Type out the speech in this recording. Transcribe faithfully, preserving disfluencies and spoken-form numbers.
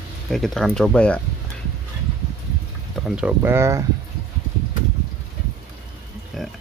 Oke, kita akan coba ya. Kita akan coba. Ya.